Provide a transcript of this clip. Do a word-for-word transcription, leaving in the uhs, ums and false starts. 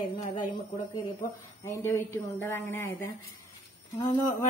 അത് അതിന്മേൽ കൂടെ കയറിയപ്പോൾ അതിന്റെ വെയിറ്റും കൊണ്ട് അതങ്ങനെ ആയത്. ഞങ്ങളൊന്ന്.